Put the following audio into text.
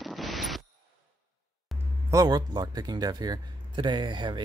Hello world, Lockpicking Dev here. Today I have a